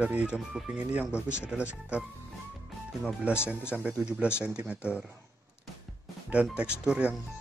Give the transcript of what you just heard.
Dari jamur kuping ini yang bagus adalah sekitar 15 cm sampai 17 cm. Dan tekstur yang